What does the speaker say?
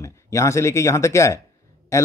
है, यहां से लेके यहां तक क्या है?